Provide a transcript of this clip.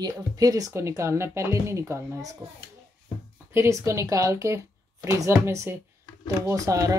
ये फिर इसको निकालना है, पहले नहीं निकालना इसको। फिर इसको निकाल के फ्रीज़र में से तो वो सारा।